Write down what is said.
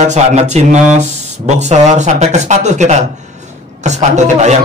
Celana chinos, boxer, sampai ke sepatu kita. Ke sepatu kita yang